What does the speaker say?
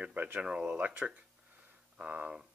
By General Electric.